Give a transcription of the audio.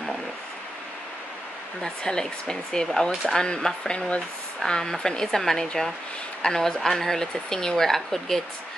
Month. That's hella expensive. I was on, my friend is a manager, and I was on her little thingy where I could get